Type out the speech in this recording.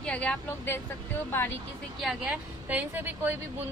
किया गया। आप लोग देख सकते हो बारीकी से किया गया है, कहीं से भी कोई भी बूंद।